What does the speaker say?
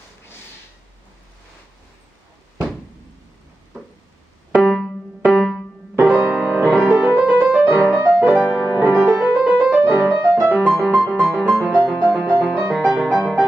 (no speech)